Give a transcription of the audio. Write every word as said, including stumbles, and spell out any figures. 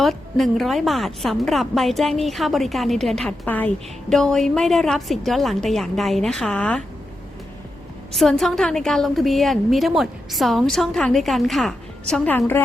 ลด หนึ่งร้อย บาทสำหรับใบแจ้งหนี้ค่าบริการในเดือนถัดไป โดยไม่ได้รับสิทธิ์ย้อนหลังแต่อย่างใดนะคะ ส่วนช่องทางในการลงทะเบียนมีทั้งหมด สอง ช่องทางด้วยกันค่ะ ช่องทางแรก